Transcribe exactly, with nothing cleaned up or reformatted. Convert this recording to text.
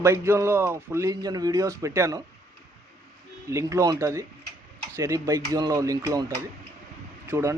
Bike జోన్లో full engine videos పెట్టాను, లింక్లో ఉంటుంది. షరీఫ్ బైక్ జోన్లో లింక్లో ఉంటుంది, చూడండి.